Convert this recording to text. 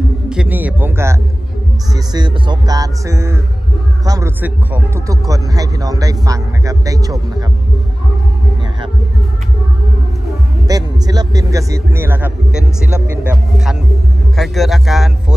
คลิปนี้ผมก็สิสื่อประสบการณ์ สื่อความรู้สึกของทุกๆ คนให้พี่น้องได้ฟังนะครับ ได้ชมนะครับ เนี่ยครับ เต็นท์ศิลปินกะสินี่แหละครับ เป็นศิลปินแบบคันเกิดอาการฝ